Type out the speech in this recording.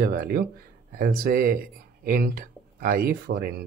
Value. I'll say int I for